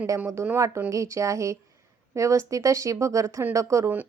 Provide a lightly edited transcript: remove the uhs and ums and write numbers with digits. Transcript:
भांड्यामधून वाटून घ्यायची आहे. व्यवस्थित अशी भगर थंड करून.